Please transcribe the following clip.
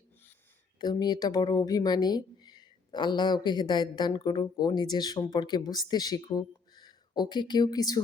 তো মেয়েটা বড় অভিমানী। আল্লাহ ওকে হেদায়েত দান করুক, ও নিজের সম্পর্কে বুঝতে শিখুক। ওকে কেউ কিছু।